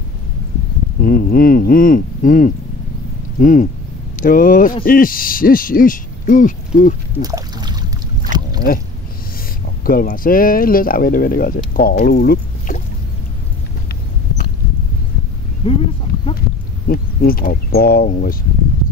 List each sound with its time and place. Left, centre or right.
1.0 s speech: left
7.2 s a sound: centre
8.3 s boat: right
9.8 s speech: left
15.6 s a sound: centre
16.8 s speech: left